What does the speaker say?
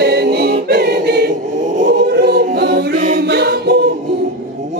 Ombeni huruma ya Mungu.